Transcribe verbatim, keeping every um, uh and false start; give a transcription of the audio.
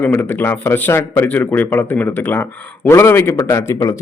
எடுத்துக்கலாம், ஃப்ரெஷ்ஷாக பறிச்சிருக்கக்கூடிய பழத்தையும் எடுத்துக்கலாம், உலர வைக்கப்பட்ட அத்திப்பழத்தையும்.